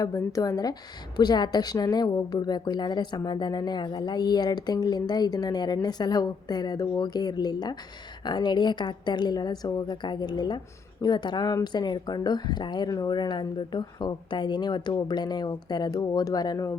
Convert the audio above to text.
ಬಂತು ಅಂದರೆ ಪೂಜೆ ಆದ ತಕ್ಷಣವೇ ಹೋಗ್ಬಿಡ್ಬೇಕು, ಇಲ್ಲಾಂದರೆ ಸಮಾಧಾನನೇ ಆಗಲ್ಲ. ಈ 2 ತಿಂಗಳಿಂದ ಇದು ನಾನು ಎರಡನೇ ಸಲ ಹೋಗ್ತಾ ಇರೋದು, ಹೋಗೇ ಇರಲಿಲ್ಲ, ನಡೆಯೋಕ್ಕಾಗ್ತಾ ಇರಲಿಲ್ಲವಲ್ಲ, ಸೊ ಹೋಗೋಕ್ಕಾಗಿರಲಿಲ್ಲ. ಇವತ್ತು ಆರಾಮ್ಸೆ ನಡ್ಕೊಂಡು ರಾಯರು ನೋಡೋಣ ಅಂದ್ಬಿಟ್ಟು ಹೋಗ್ತಾಯಿದ್ದೀನಿ. ಇವತ್ತು ಒಬ್ಬಳೇ ಹೋಗ್ತಾ ಇರೋದು, ಹೋದ ವಾರನೂ.